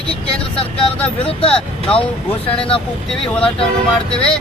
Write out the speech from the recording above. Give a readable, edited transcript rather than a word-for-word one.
ಕೇಂದ್ರ ಸರ್ಕಾರದ ವಿರುದ್ಧ ನಾವು ಘೋಷಣೆನ ಕೂಗ್ತೀವಿ, ಹೋರಾಟವನ್ನು ಮಾಡ್ತೇವೆ.